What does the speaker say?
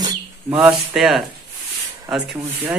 ماز چھُ تیار۔ آز کھٮ۪مو أسۍ یِہوٚے۔